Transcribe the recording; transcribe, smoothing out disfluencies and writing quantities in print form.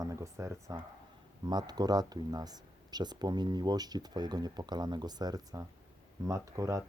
Serca. Matko, ratuj nas przez płomień miłości Twojego niepokalanego serca. Matko, ratuj.